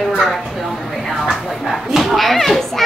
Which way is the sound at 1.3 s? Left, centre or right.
Centre.